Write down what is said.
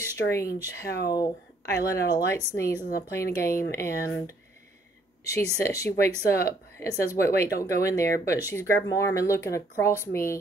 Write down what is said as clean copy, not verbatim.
Strange how I let out a light sneeze as I'm playing a game, and she said she wakes up and says, "Wait, wait, don't go in there." But she's grabbing my arm and looking across me.